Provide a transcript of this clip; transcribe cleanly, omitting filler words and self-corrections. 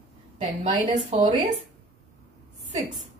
10 minus 4 is 6.